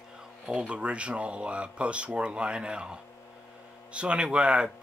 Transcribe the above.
old original post-war Lionel. So anyway, I